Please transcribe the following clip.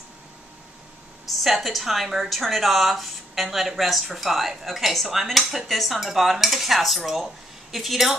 Set the timer, turn it off, and let it rest for 5. Okay, so I'm going to put this on the bottom of the casserole. If you don't